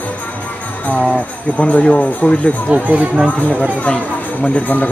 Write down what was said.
यो बन्द, यो कोभिड-19ले गर्दा चाहिँ मन्दिर बन्द।